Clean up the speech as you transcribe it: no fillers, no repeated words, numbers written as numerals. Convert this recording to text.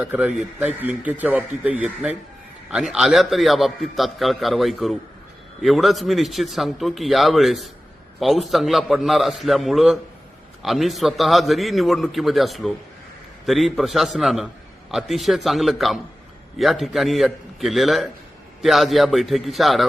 तक्रारी येत नाहीत, लिंकेजच्या बाबतीतही येत नाहीत आणि आल्या तर या बाबतीत तात्काळ कारवाई करू. एवढंच मी निश्चित सांगतो की यावेळेस पाऊस चांगला पडणार असल्यामुळं आम्ही स्वतः जरी निवडणुकीमध्ये असलो तरी प्रशासनानं अतिशय चांगलं काम या ठिकाणी केलेलं आहे. ते आज या बैठकीच्या आढाव्या.